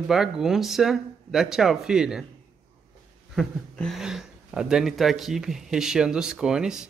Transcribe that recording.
Bagunça. Dá tchau, filha. A Dani tá aqui recheando os cones.